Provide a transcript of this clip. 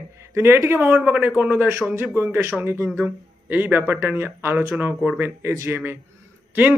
তিনি এটিকে মোহনবাগানের কর্ণধার সঞ্জীব গোয়েঙ্কার সঙ্গে কিন্তু এই ব্যাপারটা নিয়ে আলোচনাও করবেন এজিএমে। কিন্তু।